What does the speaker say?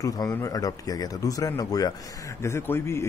2000 में अडॉप्ट किया गया था। दूसरा है नगोया। जैसे कोई भी